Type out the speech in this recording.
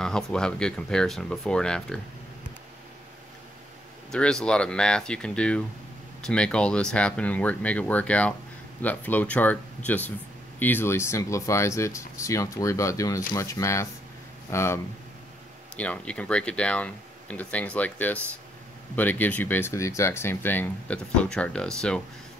Hopefully we'll have a good comparison before and after. There is a lot of math you can do to make all this happen and make it work out. That flowchart just easily simplifies it, so you don't have to worry about doing as much math. You know, you can break it down into things like this, but it gives you basically the exact same thing that the flowchart does. So